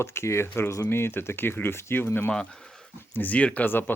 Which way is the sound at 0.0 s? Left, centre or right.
Left.